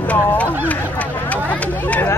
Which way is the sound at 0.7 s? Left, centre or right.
Left.